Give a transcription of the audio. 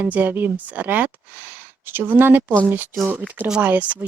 Wims Red, що вона не повністю відкриває свої.